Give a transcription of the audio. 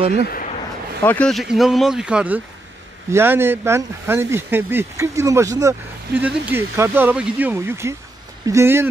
Arkadaşlar inanılmaz bir kardı. Yani ben hani bir 40 yılın başında bir dedim ki karda araba gidiyor mu? Yuki bir deneyelim.